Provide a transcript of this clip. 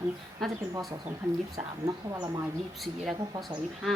น่าจะเป็นพศ 2023 เนาะเพราะว่าเรามา 24 แล้วก็พศ 25